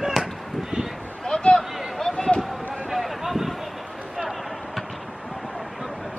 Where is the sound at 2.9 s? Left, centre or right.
Centre.